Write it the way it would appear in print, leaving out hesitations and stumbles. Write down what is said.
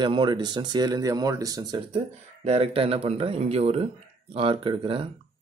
எம்மோட distance, ஏலேருந்து எம்மோட distance எடுத்து டைரெக்டாக என்ன பண்ணுறேன், இங்கே ஒரு ஆர்க் எடுக்கிறேன்.